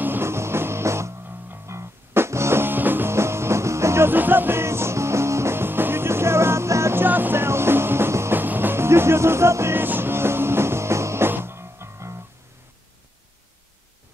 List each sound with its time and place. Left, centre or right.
0.0 s music: right
4.1 s music: right
7.1 s music: right
8.4 s music: right
11.2 s music: right